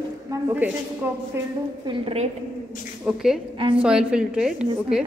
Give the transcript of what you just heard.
Ma'am, this is crop field filtrate. Okay. And soil filtrate. Yes, okay.